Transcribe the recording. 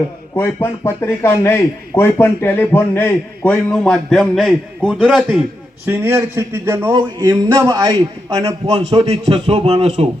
કોઈ પણ પત્રિકા નહીં, કોઈ પણ ટેલિફોન નહીં, કોઈનું માધ્યમ નહીં, કુદરતી સિનિયર સિટીઝનો એમનેમ આવી અને 500થી 600 માણસો.